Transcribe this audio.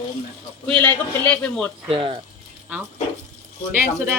มนะขอบคุณ คุยอะไรก็เป็นเลขไปหมด ใช่ เอา แดงสุดา